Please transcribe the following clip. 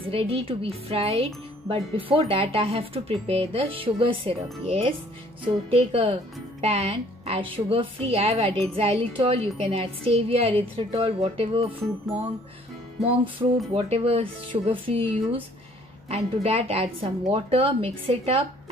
Ready to be fried, but before that I have to prepare the sugar syrup. Yes, so take a pan, add sugar free. I have added xylitol, you can add stevia, erythritol, whatever fruit, monk fruit, whatever sugar free you use. And to that add some water, mix it up.